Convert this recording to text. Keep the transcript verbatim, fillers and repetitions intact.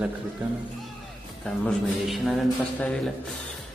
Закрыто. Там нужные вещи, наверное, поставили.